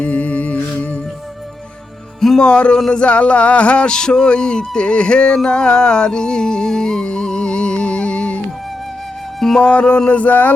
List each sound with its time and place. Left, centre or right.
0.0 s humming: left
2.4 s music: left
3.8 s music: left
9.4 s music: centre
9.7 s music: left
10.1 s a sound: left